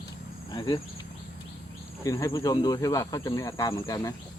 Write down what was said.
ไหนสิ กินให้ผู้ชมดูที่ว่าเขาจะมีอาการเหมือนกันไหม